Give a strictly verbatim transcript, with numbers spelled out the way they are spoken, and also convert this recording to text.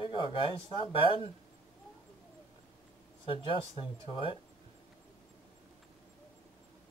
There you go, guys. Not bad. It's adjusting to it.